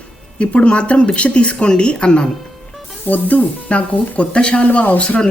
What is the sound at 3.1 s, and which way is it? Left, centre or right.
Speech, left.